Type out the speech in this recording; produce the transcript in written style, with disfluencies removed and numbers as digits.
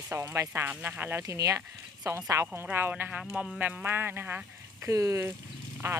2บ่าย3นะคะ แล้วทีเนี้ยสองสาวของเรานะคะมอมแมมมากนะคะ คือ